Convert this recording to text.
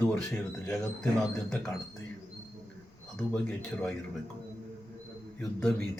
ವರ್ಷ ಇರುತ್ತೆ, ಜಗತ್ತಿನಾದ್ಯಂತ ಕಾಡುತ್ತೆ. ಅದು ಬಗ್ಗೆ ಎಚ್ಚರವಾಗಿರಬೇಕು. ಯುದ್ಧ ಭೀತಿ.